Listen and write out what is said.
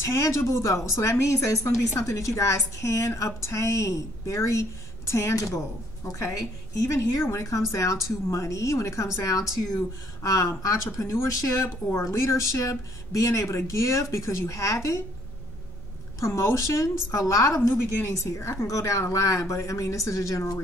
Tangible though. So that means that it's going to be something that you guys can obtain. Very tangible. Okay. Even here, when it comes down to money, when it comes down to entrepreneurship or leadership, being able to give because you have it. Promotions, a lot of new beginnings here. I can go down the line, but I mean, this is a general